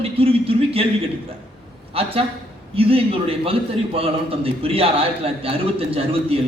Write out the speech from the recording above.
துருவி துருவி கேள்வி கேட்டிருக்கிறார். ஆச்சா, இது எங்களுடைய பகுத்தறிவு பகலவன் தந்தை பெரியார் 1965-67.